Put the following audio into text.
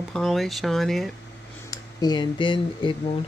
Polish on it, and then it won't